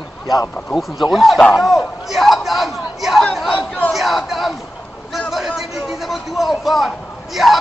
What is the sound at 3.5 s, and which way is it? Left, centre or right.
Chatter, centre.